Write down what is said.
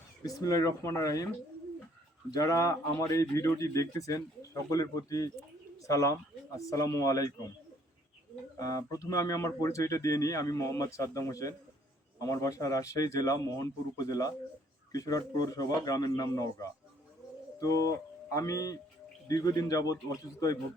বিসমিল্লাহির রহমানির রহিম। যারা আমার এই ভিডিওটি দেখতেছেন সকলের প্রতি সালাম, আসসালামু আলাইকুম। প্রথমে আমি আমার পরিচয়টা দিয়ে নিই। আমি মোহাম্মদ সাদ্দাম হোসেন। আমার বাসা রাজশাহী জেলা, মোহনপুর উপজেলা, কিশোরহাট পৌরসভা, গ্রামের নাম নওগাঁ। তো আমি দীর্ঘদিন যাবৎ অসুস্থতায়।